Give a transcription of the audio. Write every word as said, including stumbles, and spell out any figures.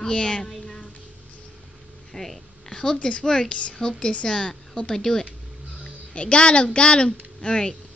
Yeah. Alright. I hope this works. Hope this, uh, hope I do it. I got him, got him. Alright.